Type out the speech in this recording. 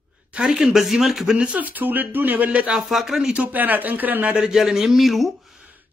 ታሪክን በዚህ መልክ ብንጽፍ ትውልዱን የበለጠ አፋቅረን ኢትዮጵያን አጠንክረን እናደርጃለን የሚሉ።